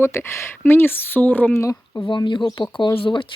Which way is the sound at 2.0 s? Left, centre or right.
Left.